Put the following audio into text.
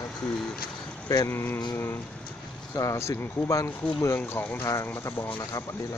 คือเป็น สิ่งคู่บ้านคู่เมืองของทางมัทบองนะครับอันนี้เรา